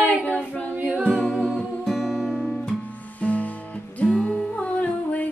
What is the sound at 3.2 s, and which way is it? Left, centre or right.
Music, left.